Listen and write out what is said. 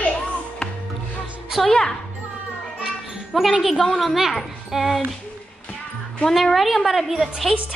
So yeah, we're gonna get going on that. And when they're ready, I'm about to be the taste